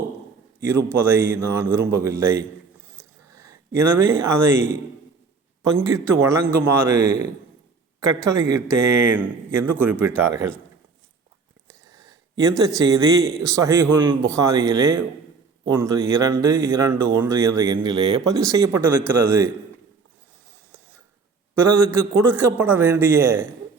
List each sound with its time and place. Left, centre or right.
0.9 s speech: centre
2.9 s a sound: centre
5.6 s speech: centre
8.3 s speech: centre
11.7 s a sound: centre
13.4 s speech: centre
21.5 s speech: centre